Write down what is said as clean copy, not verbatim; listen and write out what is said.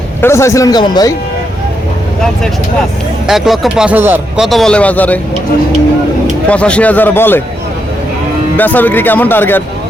এটা চাইছিলেন কেমন ভাই? 1,05,000। কত বলে বাজারে? 85,000 বলে। বেচা বিক্রি কেমন টার্গেট?